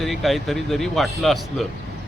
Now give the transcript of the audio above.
तरी काहीतरी जरी वाटलं असलं.